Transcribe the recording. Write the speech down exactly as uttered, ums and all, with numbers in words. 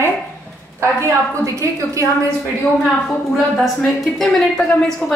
ताकि आपको दिखे, क्योंकि हम इस वीडियो में आपको पूरा दस मिनट, कितने मिनट तक हमें इसको।